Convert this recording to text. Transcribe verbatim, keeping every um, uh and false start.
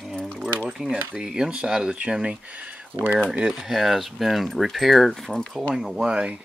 And we're looking at the inside of the chimney where it has been repaired from pulling away.